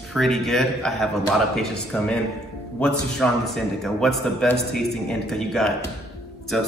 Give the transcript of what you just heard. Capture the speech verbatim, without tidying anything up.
Pretty good. I have a lot of patients come in. What's your strongest indica? What's the best tasting indica you got? So